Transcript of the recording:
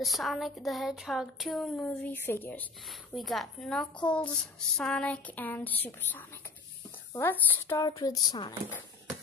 The Sonic the Hedgehog 2 movie figures. We got Knuckles, Sonic, and Supersonic. Let's start with Sonic.